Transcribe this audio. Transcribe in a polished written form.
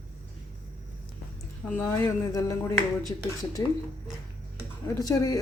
നന്നായി ഒന്ന് ഇതെല്ലാം കൂടി യോജിപ്പിച്ചിട്ട് ഒരു ചെറിയ